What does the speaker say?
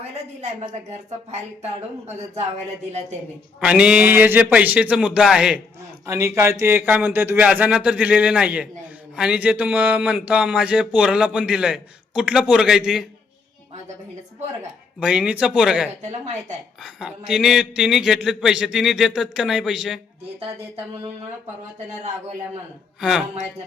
जावायला दिलाय, माझा घरचा फाईल काढून माझ्या जावायला दिला त्याने. आणि हे जे पैशाचा मुद्दा आहे आणि काय ते काय म्हणतात, व्याजाना तर दिलेले नाहीये. नाही. आणि जे तुम्ही म्हणता माझे पोराला पण दिलंय, कुठला पोरग आहे ती? माझ्या बहिणीचा पोरगा. बहिणीचा पोरग आहे. त्याला माहित आहे. हा, तिने घेतलेत पैसे, तिने देतात का नाही पैसे? देता देता म्हणून परवा त्याला रागवल्या म्हणून. मला माहित नाही.